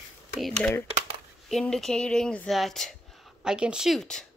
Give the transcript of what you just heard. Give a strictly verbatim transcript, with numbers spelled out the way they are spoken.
They're indicating that I can shoot.